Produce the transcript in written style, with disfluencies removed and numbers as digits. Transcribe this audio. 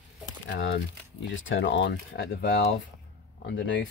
You just turn it on at the valve underneath.